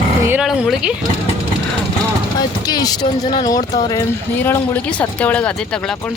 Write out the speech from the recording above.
ನೀರೊಳಗೆ ಮುಳುಗಿ, ಅದಕ್ಕೆ ಇಷ್ಟೊಂದು ಜನ ನೋಡ್ತಾವ್ರೆ. ನೀರೊಳಗೆ ಮುಳುಗಿ ಸತ್ತೆ ಒಳಗೆ ಅದೇ ತಗ್ಲಾಕೊಂಡು.